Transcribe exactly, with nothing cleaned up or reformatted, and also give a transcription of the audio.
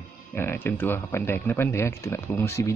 Ha, macam tu lah, pandai. Kena pandai lah kita nak promosi.